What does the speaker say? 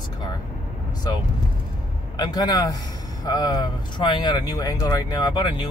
Car. So I'm kind of trying out a new angle right now. I bought a new